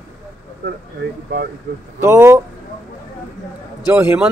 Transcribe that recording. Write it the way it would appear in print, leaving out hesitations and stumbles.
तो जो हेमंत।